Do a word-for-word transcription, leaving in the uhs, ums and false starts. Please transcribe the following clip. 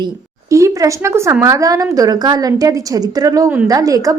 ఈ ప్రశ్నకు సమాధానం దొరకాలంటే అది చరిత్రలో ఉందా లేక